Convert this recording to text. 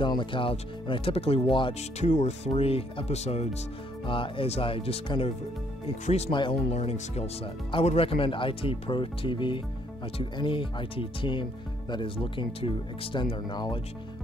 Down on the couch and I typically watch 2 or 3 episodes as I just kind of increase my own learning skill set. I would recommend ITProTV to any IT team that is looking to extend their knowledge.